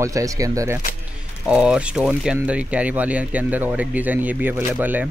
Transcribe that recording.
Size के अंदर है। और स्टोन के अंदर कैरी वाली के अंदर और एक डिज़ाइन ये भी अवेलेबल है।